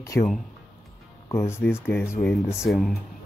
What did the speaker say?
Kyung, because these guys were in the same